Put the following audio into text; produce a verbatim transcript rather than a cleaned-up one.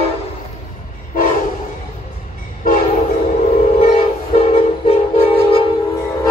(no speech)